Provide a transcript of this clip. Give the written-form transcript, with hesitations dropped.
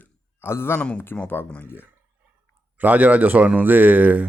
அதுதான் நம்ம முக்கியமாக பார்க்கணும். இங்கே ராஜராஜ சோழன் வந்து